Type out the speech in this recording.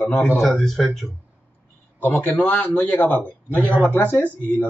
No me acuerdo. Insatisfecho. Como que no llegaba, güey. No llegaba a clases y